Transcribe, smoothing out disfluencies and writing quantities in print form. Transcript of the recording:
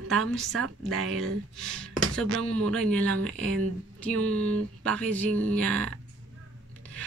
Thumbs up dahil sobrang mura niya lang and yung packaging niya.